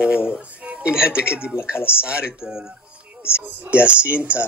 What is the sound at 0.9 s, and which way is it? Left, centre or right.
Speech, centre.